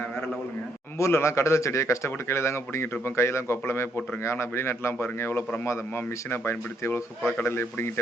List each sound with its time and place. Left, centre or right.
0.9 s a man's voice: left